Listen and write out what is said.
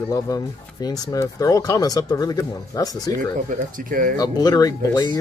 We love them. Fiendsmith. They're all common except the really good one. That's the secret. Puppet FTK. Obliterate Blaze.